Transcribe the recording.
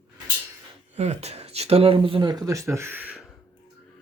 Evet, çıtalarımızın arkadaşlar.